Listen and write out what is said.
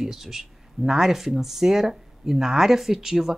Na área financeira e na área afetiva.